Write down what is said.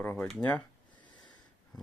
Доброго дня.